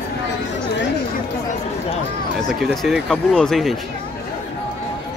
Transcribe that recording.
Essa aqui deve ser cabulosa, hein, gente?